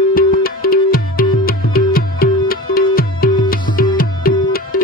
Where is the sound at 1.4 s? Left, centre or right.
Left.